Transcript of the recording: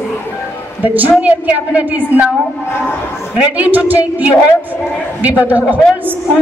The junior cabinet is now ready to take the oath before the whole school.